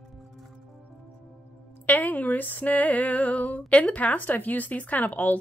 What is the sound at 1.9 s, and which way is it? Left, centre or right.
Music, left.